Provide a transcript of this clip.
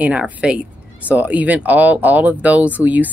in our faith. So even all of those who you